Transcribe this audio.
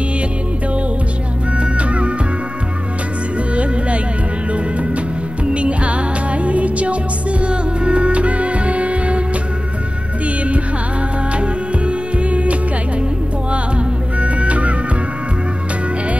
Biết đâu rằng giữa lạnh lùng mình ai trong sương đêm tìm hai cánh hoa mềm.